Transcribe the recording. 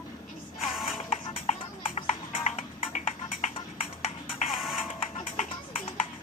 And a special thank you to my fellow members of It's because of you that I.